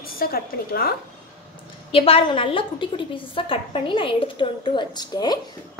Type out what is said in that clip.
பீசஸாக கட் பண்ணிக்கலாம். இங்கே பாருங்கள், நல்லா குட்டி குட்டி பீசஸாக கட் பண்ணி நான் எடுத்துகிட்டு வந்துட்டு வச்சுட்டேன்.